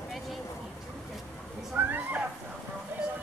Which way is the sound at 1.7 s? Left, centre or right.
Right.